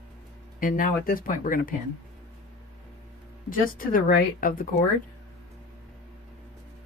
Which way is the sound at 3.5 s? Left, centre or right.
Left.